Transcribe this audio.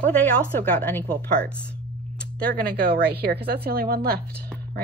Well, they also got unequal parts. They're gonna go right here because that's the only one left, right?